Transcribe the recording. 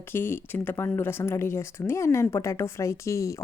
చింతపండు రసం రెడీ చేస్తుంది. అండ్ నేను పొటాటో ఫ్రైకి.